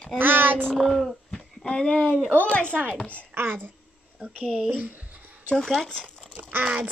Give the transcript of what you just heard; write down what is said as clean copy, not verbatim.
And Add. Then more. And then all my slimes. Add. Okay. Chocolate. Add.